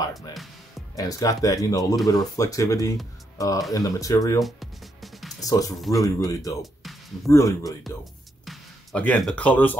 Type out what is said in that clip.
Man. And it's got that, you know, a little bit of reflectivity in the material. So it's really, really dope. Really, really dope. Again, the colors